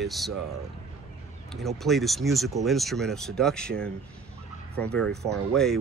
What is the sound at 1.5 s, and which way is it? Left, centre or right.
Speech, centre.